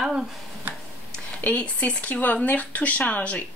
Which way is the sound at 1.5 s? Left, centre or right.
Left.